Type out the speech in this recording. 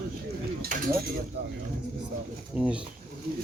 Мені.